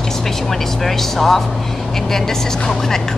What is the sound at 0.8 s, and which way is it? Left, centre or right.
Speech, centre.